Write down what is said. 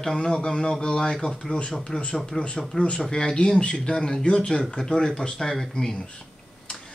Много-много лайков, плюсов, плюсов, плюсов, плюсов. И один всегда найдется, который поставит минус.